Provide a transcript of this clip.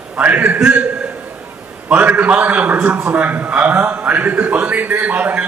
அறிவித்து 18 மாதங்களை முடிச்சிடும் சொன்னாங்க. ஆனா அறிவித்து 15 மாதங்கள்.